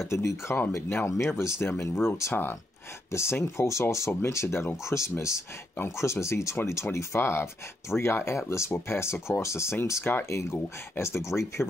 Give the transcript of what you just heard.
The new comet now mirrors them in real time. The same post also mentioned that on Christmas Eve 2025, 3I Atlas will pass across the same sky angle as the Great Pyramid.